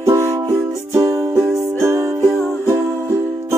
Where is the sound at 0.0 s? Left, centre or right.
Right.